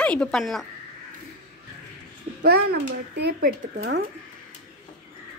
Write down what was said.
இப்போ பண்ணலாம். இப்போ நம்ம டேப் எடுத்துக்கலாம்.